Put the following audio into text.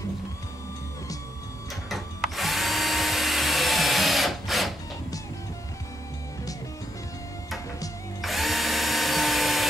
(no speech)